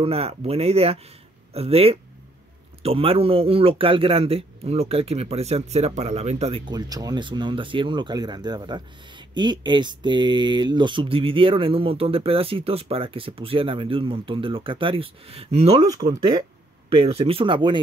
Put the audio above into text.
Una buena idea de tomar un local grande, un local que me parece antes era para la venta de colchones, una onda así, era un local grande, la verdad. Y lo subdividieron en un montón de pedacitos para que se pusieran a vender un montón de locatarios. No los conté, pero se me hizo una buena